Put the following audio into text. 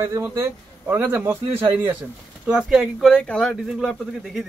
প্রাইসের মধ্যে organza muslin sari নিয়ে আসেন। তো আজকে এক এক করে কালার ডিজাইনগুলো আপনাদেরকে দেখিয়ে।